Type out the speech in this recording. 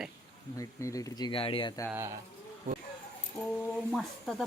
मिलिटरीची गाडी आता. ओ, मस्त. तर.